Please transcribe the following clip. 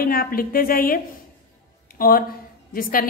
आप लिखते जाइए और जिसका।